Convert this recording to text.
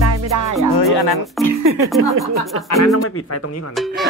ได้ไม่ได้อ่ะ เฮ้ยอันนั้นต้องไปปิดไฟตรงนี้ก่อนนะ